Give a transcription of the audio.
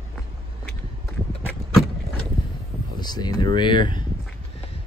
Obviously in the rear.